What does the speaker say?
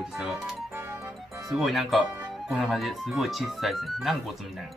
きさが。すごいなんか、こんな感じですごい小さいですね。軟骨みたいな。